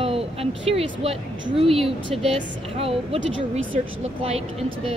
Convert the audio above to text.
I'm curious what drew you to this. What did your research look like into the